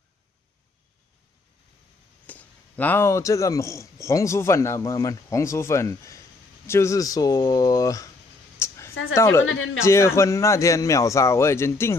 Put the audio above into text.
然后这个红薯粉呢，朋友们，红薯粉就是说，到了结婚那天秒杀，我已经订。